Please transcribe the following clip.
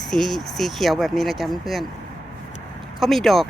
สีเขียวแบบนี้แหละจ้ะเพื่อนๆเขามีดอก